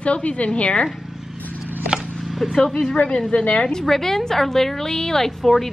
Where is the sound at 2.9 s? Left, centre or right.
Left.